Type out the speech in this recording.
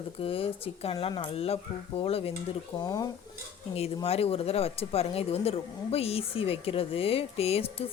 அதுக்கு சிக்கன்லாம் நல்லா பூ போல் வெந்திருக்கும். நீங்கள் இது மாதிரி ஒரு தடவை வச்சு பாருங்கள். இது வந்து ரொம்ப ஈஸி வைக்கிறது, டேஸ்ட்டு.